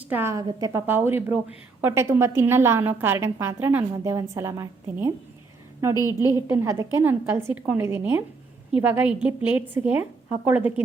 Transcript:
ಇಷ್ಟ ಆಗುತ್ತೆ. ಪಾಪ ಅವರಿಬ್ಬರು ಹೊಟ್ಟೆ ತುಂಬ ತಿನ್ನಲ್ಲ ಅನ್ನೋ ಕಾರಣಕ್ಕೆ ಮಾತ್ರ ನಾನು ಒಂದೇ ಒಂದು ಸಲ ಮಾಡ್ತೀನಿ. ನೋಡಿ, ಇಡ್ಲಿ ಹಿಟ್ಟನ್ನು ಅದಕ್ಕೆ ನಾನು ಕಲಸಿಟ್ಕೊಂಡಿದ್ದೀನಿ. ಇವಾಗ ಇಡ್ಲಿ ಪ್ಲೇಟ್ಸ್ಗೆ ಹಾಕ್ಕೊಳ್ಳೋದಕ್ಕಿಂತ.